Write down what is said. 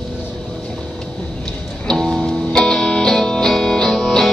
(no speech)